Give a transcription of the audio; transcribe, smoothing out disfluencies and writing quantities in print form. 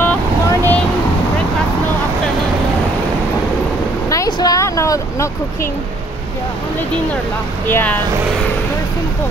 Morning, breakfast no, afternoon no. Nice lah, no cooking. Yeah, only dinner lah. Yeah. Very simple.